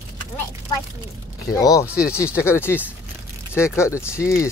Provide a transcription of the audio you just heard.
McSpicy. Okay, oh, see the cheese. Check out the cheese. Check out the cheese.